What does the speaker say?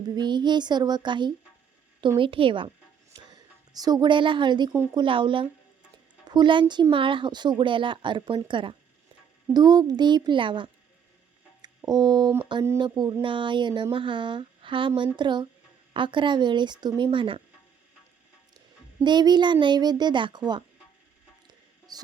हे सर्व काही तुम्ही ठेवा. सुगड्याला हळदी कुंकू लावलं, फुलांची माळ सुगड्याला अर्पण करा. धूप दीप लावा. ओम अन्नपूर्णाय नमः हा मंत्र 11 वेळेस तुम्ही म्हणा. देवीला नैवेद्य दाखवा.